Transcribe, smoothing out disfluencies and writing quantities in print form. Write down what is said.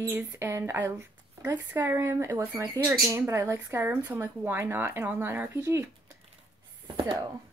And I like Skyrim. It wasn't my favorite game, but I like Skyrim, so I'm like, why not an online RPG? So.